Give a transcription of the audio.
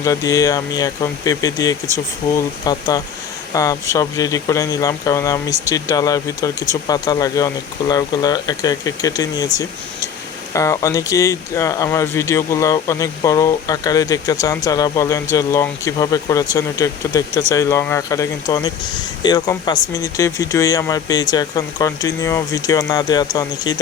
দিয়ে আমি এখন পেঁপে দিয়ে কিছু ফুল পাতা সব রেডি করে নিলাম, কারণ মিষ্টির ডালার ভিতর কিছু পাতা লাগে অনেকগুলো, ওগুলো একে একে কেটে নিয়েছি। অনেকেই আমার ভিডিওগুলো অনেক বড় আকারে দেখতে চান, যারা বলেন যে লং কিভাবে করেছেন ওটা একটু দেখতে চাই লং আকারে, কিন্তু অনেক এরকম 5 মিনিটের ভিডিওই আমার পেজে এখন কন্টিনিউ ভিডিও না দেওয়াতে অনেকেই।